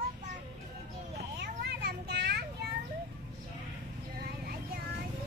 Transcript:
Chị vẽ quá làm cám chứ. Rồi lại chơi.